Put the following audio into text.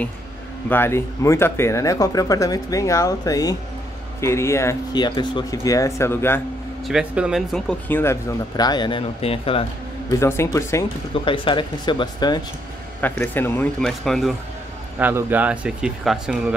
Vale muito a pena, né? Comprei um apartamento bem alto aí. Queria que a pessoa que viesse alugar tivesse pelo menos um pouquinho da visão da praia, né? Não tem aquela visão 100%, porque o Caiçara cresceu bastante, tá crescendo muito, mas quando alugasse aqui, ficasse num lugar